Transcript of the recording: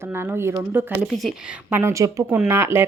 ఈ రెండు కలిపి మనం చెప్పుకున్న.